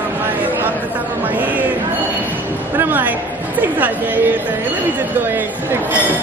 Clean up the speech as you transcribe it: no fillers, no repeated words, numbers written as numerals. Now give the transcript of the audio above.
Like off the top of my head. But I'm like, TikTok got everything. Let me just go ahead and TikTok.